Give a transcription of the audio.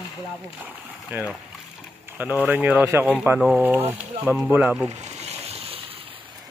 Ayan o. Panoorin niyo raw siya kung paano mambulabog.